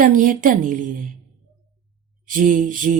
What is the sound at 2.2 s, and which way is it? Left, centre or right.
Speech, right.